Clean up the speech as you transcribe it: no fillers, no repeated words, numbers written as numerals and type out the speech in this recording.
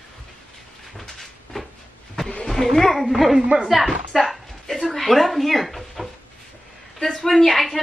Stop, stop. It's okay. What happened here? This one, yeah, I kept.